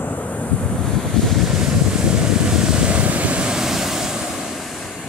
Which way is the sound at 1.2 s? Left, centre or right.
Centre.